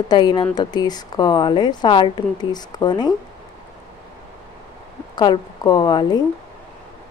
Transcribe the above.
తగినంత తీసుకోవాలి. సాల్ట్ని తీసుకొని కలుపుకోవాలి.